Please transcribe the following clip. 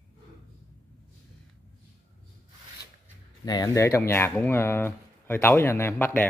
Này anh để trong nhà cũng hơi tối nha anh em, bắt đèn.